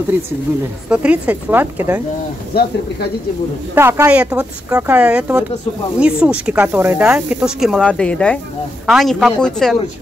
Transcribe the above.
130 были. 130 сладкие, да? Да. Завтра приходите, будут. Так, а это вот какая? Это вот несушки, которые, да? Петушки молодые, да? Да. А они в какую цену?